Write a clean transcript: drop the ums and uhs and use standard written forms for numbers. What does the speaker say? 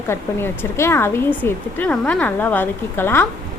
Cut பண்ணி வச்சுருக்கேன். அதையும் சேர்த்துட்டு நம்ம நல்லா வதக்கிக்கலாம்.